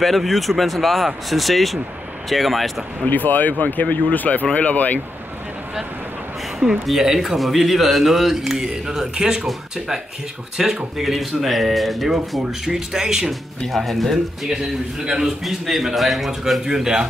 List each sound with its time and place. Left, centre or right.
0.0 s speech: centre
3.1 s speech: left
6.9 s speech: centre
10.6 s speech: centre
11.0 s speech: centre
13.7 s speech: centre